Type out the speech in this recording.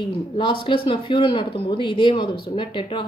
Last class நான் ஃபியூரன் நடத்தும் போது இதே மாதிரி சொன்னேன். டெட்ரா.